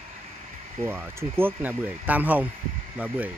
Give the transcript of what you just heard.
của Trung Quốc là bưởi Tam Hồng và bưởi.